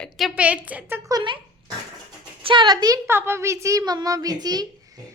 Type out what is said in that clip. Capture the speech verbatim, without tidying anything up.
কে পেয়েছে এতক্ষণে? সারাদিন পাপা বিজি, মাম্মা বিজি।